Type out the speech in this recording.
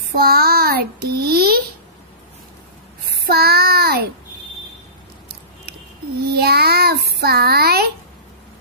45. F I.